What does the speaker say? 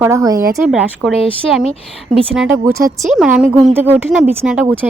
করা হয়ে গেছে। ব্রাশ করে এসে আমি বিছানাটা গোছাচ্ছি, মানে আমি ঘুম থেকে উঠে না বিছানাটা গুছাই।